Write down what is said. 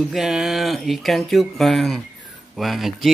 Juga ikan cupang wajib.